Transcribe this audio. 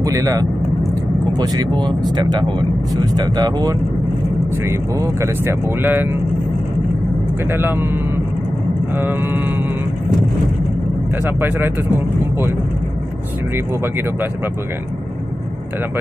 Boleh lah kumpul 1,000 setiap tahun. So setiap tahun 1,000, kalau setiap bulan mungkin dalam tak sampai 100 pun kumpul. 1,000 bagi 12 berapa kan? Tak sampai.